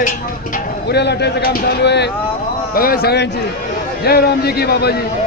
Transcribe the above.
पुऱ्या लाटायचं काम चालू आहे. बघा सगळ्यांची. जय रामजी की बाबाजी.